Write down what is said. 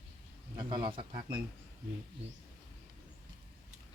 แล้วก็รอสักพักหนึ่ง นี่นี่